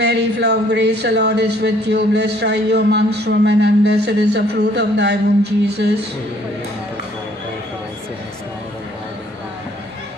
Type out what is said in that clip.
Mary, full of grace, the Lord is with you. Blessed are you amongst women, and blessed is the fruit of thy womb, Jesus. Holy Mary, Mother of God, pray for us sinners, now and at the hour of our death. Amen.